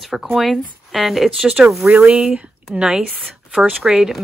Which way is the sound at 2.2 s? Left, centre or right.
Right.